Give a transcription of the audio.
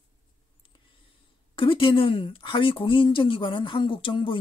그 밑에 있는 하위 공인인증기관은 한국정보인증.